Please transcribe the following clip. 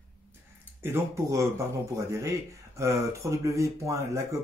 Et donc, pour adhérer, www.lacop.